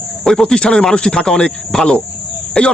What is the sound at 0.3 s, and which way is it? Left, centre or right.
Speech, centre.